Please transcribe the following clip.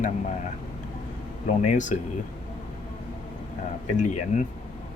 นำมา ลงในหนังสือ เป็นเหรียญ